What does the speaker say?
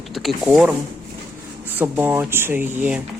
Тут такий корм собачий є.